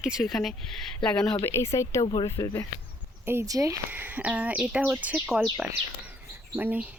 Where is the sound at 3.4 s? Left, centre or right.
Right.